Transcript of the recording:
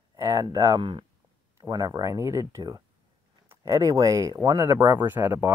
And whenever I needed to. Anyway, one of the brothers had a